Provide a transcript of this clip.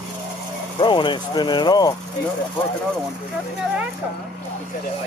Front one ain't spinning at all. Nope, I broke another one. Broke another axle.